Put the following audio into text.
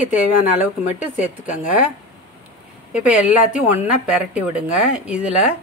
தேவையான அளவுக்கு மட்டும் சேர்த்துக்கோங்க. இப்போ எல்லாத்தையும் ஒன்றா பெரட்டி விடுங்க. இதில்.